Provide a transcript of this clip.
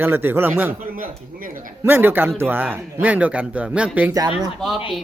กันละติ คนละเมือง คนละเมืองสิ เมืองเดียวกัน เมืองเดียวกันตั๊ว เมืองเดียวกันตั๊ว เมืองเปียงจานนะ บ่ เปีย